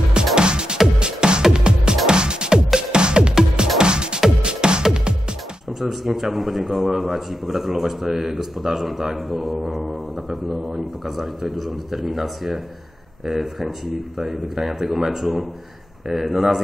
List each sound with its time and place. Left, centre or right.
0.4 s music: right
5.7 s speech: centre